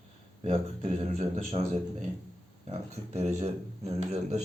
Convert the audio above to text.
Veya 40 derecenin üzerinde şarj etmeyin. Yani 40 derecenin üzerinde.